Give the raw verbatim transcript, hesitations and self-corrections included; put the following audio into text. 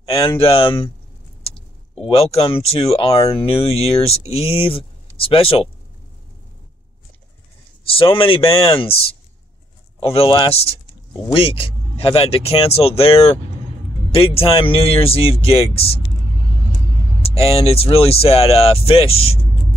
And um, welcome to our New Year's Eve special. So many bands over the last week have had to cancel their big-time New Year's Eve gigs. And it's really sad. Uh, Phish.